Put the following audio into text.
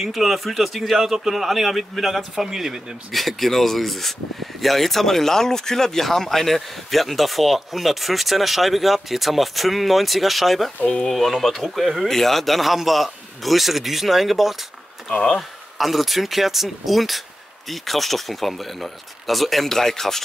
Winkel und dann fühlt das Ding sich an, als ob du noch einen Anhänger mit der ganzen Familie mitnimmst. Genau so ist es. Ja, jetzt haben wir den Ladeluftkühler. Wir hatten davor 115er Scheibe gehabt, jetzt haben wir 95er Scheibe. Oh, auch nochmal Druck erhöht. Ja, dann haben wir größere Düsen eingebaut. Aha. Andere Zündkerzen und die Kraftstoffpumpe haben wir erneuert. Also M3 Kraftstoff.